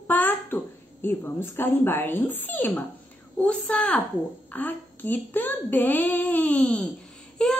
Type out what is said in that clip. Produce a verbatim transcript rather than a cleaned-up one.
Pato e vamos carimbar em cima. O sapo aqui também. E